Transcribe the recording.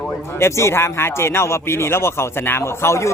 เอฟซีถามหาเจเน่าว่าปีนี้เราบ่เข้าสนาม เขาอยู่